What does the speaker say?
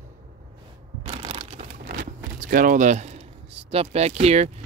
It's got all the stuff back here.